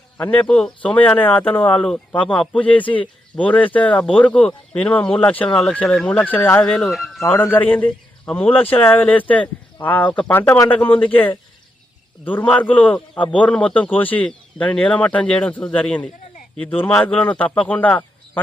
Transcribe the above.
అన్నేపు సోమయ్య అనే అతను వాళ్ళు పాపం అప్పు చేసి బోరు వేస్తే ఆ బోరుకు మినిమం 3 లక్షలు, 4 లక్షలు, 3,50,000 కావడం జరిగింది. ఆ 3,50,000 వేస్తే ఆ ఒక పంట పండక ముందుకే దుర్మార్గులు ఆ బోరును మొత్తం కోసి దాన్ని నేలమట్టం చేయడం జరిగింది. ఈ దుర్మార్గులను తప్పకుండా.